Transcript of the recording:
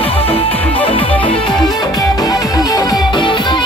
(no speech)